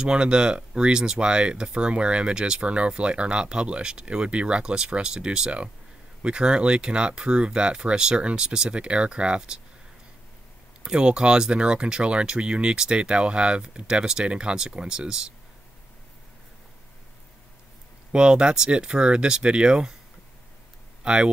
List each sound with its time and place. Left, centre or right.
0.0 s speech: centre
10.8 s speech: centre
18.1 s speech: centre
21.0 s speech: centre